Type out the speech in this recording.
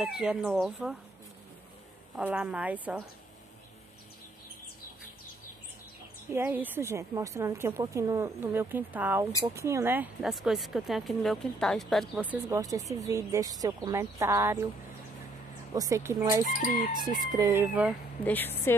Aqui é nova. Ó lá mais, ó. E é isso, gente, mostrando aqui um pouquinho do meu quintal, um pouquinho, né, das coisas que eu tenho aqui no meu quintal. Espero que vocês gostem desse vídeo, deixe seu comentário. Você que não é inscrito, se inscreva, deixe o seu.